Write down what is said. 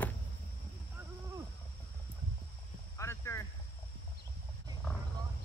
Out of turn.